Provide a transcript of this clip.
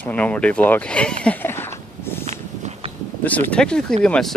My normal day vlog. This would technically be my